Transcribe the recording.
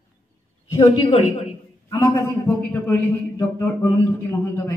ক্ষতি কৰি আমাক আজি উপকৃত কৰিলেহি ডক্টৰ অৰুন্ধতী মহন্ত।